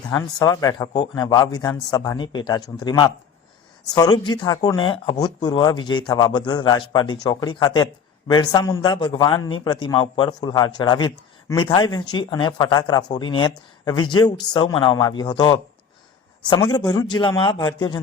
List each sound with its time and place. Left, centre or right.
0.1 s a man's voice: centre